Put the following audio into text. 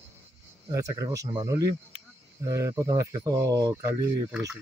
Έτσι ακριβώς είναι, Μανώλη. Πρώτα να ευχηθώ καλή ποδοσφαιρική.